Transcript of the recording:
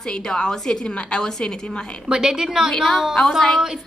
Say it though. I was saying it in my head. But they did not know. I was like,